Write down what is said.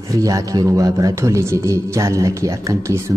Hiriyaa kee Roobaa bira tole jedhee jaalala kee akkan keessu.